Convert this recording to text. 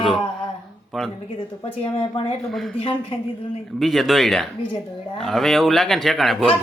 હા. પણ મેં કીધું હતું, પછી અમે પણ એટલું બધું ધ્યાન કાંઈ દીધું નહીં. બીજે દોડ્યા. બીજે દોડ્યા. હવે એવું લાગે ને ઠેકાણે ભોગ.